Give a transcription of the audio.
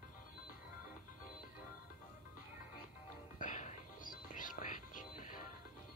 Scratch.